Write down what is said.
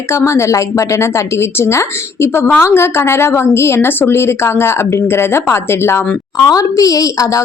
மறக்காம அந்த லைக் பட்டனை தட்டி வச்சுங்க. இப்போ வாங்க, கனரா வங்கி என்ன சொல்லியிருக்காங்க அப்படிங்கிறத பார்த்துடலாம். ஆர்பிஐ அதாவது.